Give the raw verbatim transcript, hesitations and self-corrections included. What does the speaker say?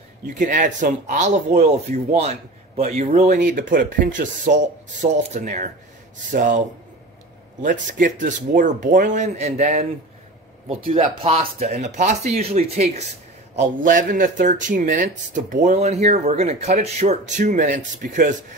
You can add some olive oil if you want, but you really need to put a pinch of salt, salt in there. So let's get this water boiling, and then we'll do that pasta. And the pasta usually takes eleven to thirteen minutes to boil in here. We're gonna cut it short two minutes because